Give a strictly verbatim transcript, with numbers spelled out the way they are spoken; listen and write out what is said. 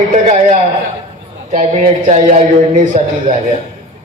बैठका या कॅबिनेटच्या या योजनेसाठी झाल्या.